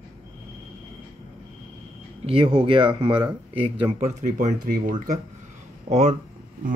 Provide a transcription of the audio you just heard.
ये हो गया हमारा एक जंपर 3.3 वोल्ट का। और।